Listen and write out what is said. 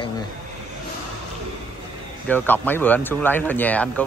Kêu cọc mấy bữa anh xuống lấy rồi nhà anh có.